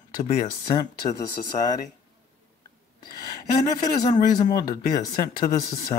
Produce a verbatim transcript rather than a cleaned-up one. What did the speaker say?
to be a simp to the society? And if it is unreasonable to be a simp to the society,